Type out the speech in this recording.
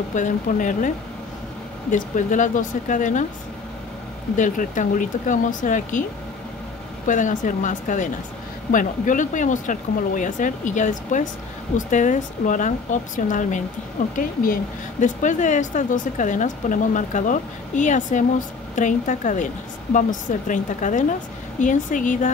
Pueden ponerle después de las 12 cadenas del rectangulito que vamos a hacer aquí, pueden hacer más cadenas. Bueno, yo les voy a mostrar cómo lo voy a hacer y ya después ustedes lo harán opcionalmente, ¿ok? Bien, después de estas 12 cadenas ponemos marcador y hacemos 30 cadenas. Vamos a hacer 30 cadenas y enseguida